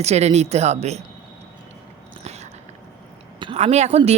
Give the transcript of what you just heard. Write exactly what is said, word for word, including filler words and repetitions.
চেড়ে নিতে হবে। আমি এখন দিয়ে।